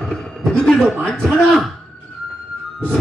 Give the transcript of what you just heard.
너희들도 많잖아.